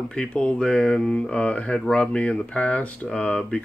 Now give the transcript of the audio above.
People than had robbed me in the past.